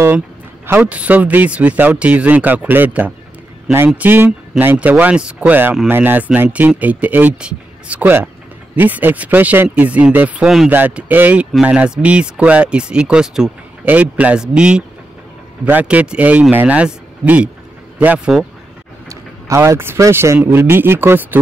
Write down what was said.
So how to solve this without using calculator? 1991 square minus 1988 square. This expression is in the form that a minus b square is equals to a plus b bracket a minus b. Therefore, our expression will be equals to